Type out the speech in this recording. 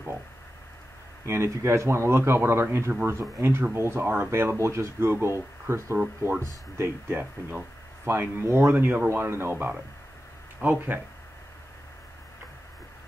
And if you guys want to look up what other intervals are available, just Google Crystal Reports DATEDIF, and you'll find more than you ever wanted to know about it. Okay.